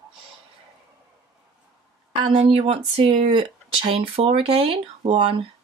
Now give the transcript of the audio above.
And then you want to chain 4 again, 1,